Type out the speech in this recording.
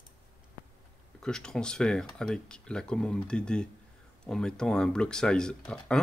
Que je transfère avec la commande dd en mettant un block size à 1.